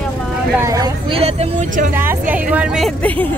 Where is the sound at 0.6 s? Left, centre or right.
Centre.